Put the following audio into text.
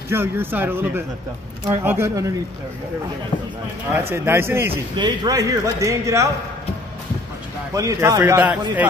Joe, your side a little bit. All right, I'll go underneath. There we go. That's it. Nice and easy. Gage right here. Let Dan get out. Plenty of time, guys. Plenty of time.